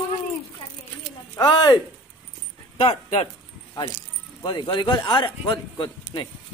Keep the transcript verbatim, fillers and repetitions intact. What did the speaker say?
ओए टट टट आजा, गोदी गोदी गोदी, अरे गोदी गोदी नहीं।